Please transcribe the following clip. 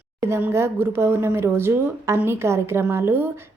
ఈ విధంగా గురు పౌర్ణమి రోజు అన్ని కార్యక్రమాలు.